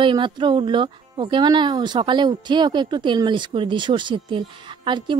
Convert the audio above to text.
এইমাত্র উঠলো, ওকে মানে সকালে উঠিয়ে ওকে একটু তেল মালিশ করে দিই, সর্ষের তেল আর কি।